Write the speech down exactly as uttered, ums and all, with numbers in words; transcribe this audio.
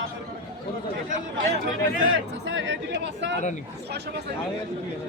আটানি।